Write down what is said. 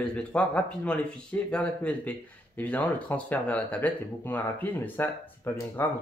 USB 3 rapidement les fichiers vers la clé USB. Évidemment, le transfert vers la tablette est beaucoup moins rapide, mais ça, c'est pas bien grave.